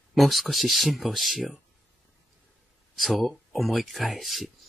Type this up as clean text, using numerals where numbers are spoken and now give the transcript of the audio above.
もう少し辛抱しよう。そう思い返し、